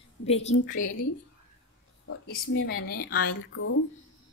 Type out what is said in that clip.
Baking tray ली और इसमें मैंने ऑयल को।